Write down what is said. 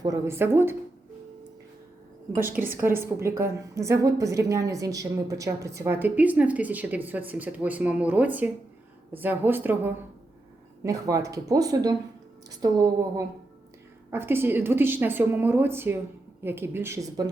Фарфоровий завод. Башкірська республіка. Завод по зрівнянню з іншими почав працювати пізно, в 1978 році, за гострого нехватки посуду столового. А в 2007 році, як і більшість.